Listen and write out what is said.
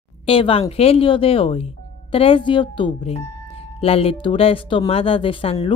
Evangelio de hoy, 3 de octubre. La lectura es tomada de San